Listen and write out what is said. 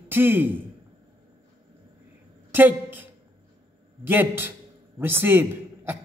T, take, get, receive.